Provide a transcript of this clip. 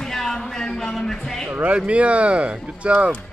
We have Manuela Mate. All right, Mia, good job.